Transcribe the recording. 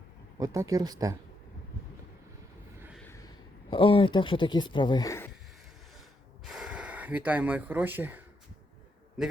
Отак і росте. Ой, так що такі справи. Вітаю, мої хороші.